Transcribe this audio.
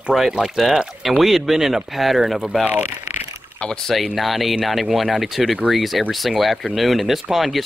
Upright like that. And we had been in a pattern of about, I would say 90, 91, 92 degrees every single afternoon. And this pond gets